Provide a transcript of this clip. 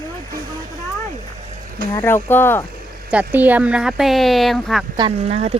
เลยปลูกอะไรก็ได้ นะคะเราก็จะเตรียมนะคะ แปลงผักกันนะคะทุก